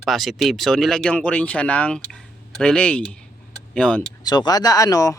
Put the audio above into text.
Positive. So nilagyan ko rin siya ng relay. Yon. So kada ano,